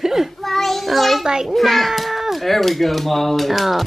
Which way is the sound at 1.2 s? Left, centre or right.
Right.